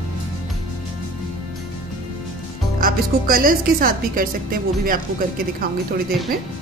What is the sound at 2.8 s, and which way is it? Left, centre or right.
A woman's voice, right.